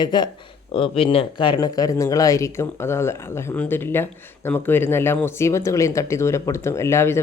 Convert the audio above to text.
പിന്നെ കാരണക്കാർ നിങ്ങളായിരിക്കും. അത് അൽഹംദുലില്ലാ നമുക്ക് വരുന്ന എല്ലാ മുസീബത്തുകളെയും തട്ടി ദൂരപ്പെടുത്തും. എല്ലാവിധ.